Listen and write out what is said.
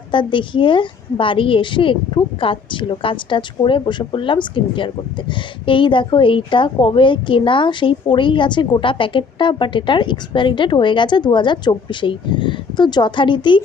Doctor দেখিয়ে বাড়ি এসে একটু কাজ ছিল, কাজ টাজ করে বসে পড়লাম স্কিন কেয়ার করতে। এই দেখো, এইটা কবে কেনা, সেই পড়েই আছে গোটা প্যাকেটটা, বাট এটার এক্সপায়ারি ডেট হয়ে গেছে 2024-এই। তো যথারীতি।